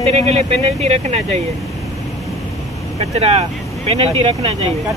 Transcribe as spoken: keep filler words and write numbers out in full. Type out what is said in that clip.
कचरे के लिए पेनल्टी रखना चाहिए, कचरा पेनल्टी रखना चाहिए।